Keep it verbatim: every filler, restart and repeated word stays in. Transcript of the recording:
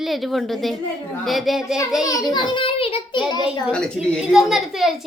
എരിവുണ്ട്. ദേ, ദേ, ദേ, ദേ, ദേ, ഇത്. ദേ, ദേ, ഇത്. അല്ല, ഇച്ചിരി എരിവുണ്ട്. ഇതൊന്നെടുത്ത് കഴിച്ചേ.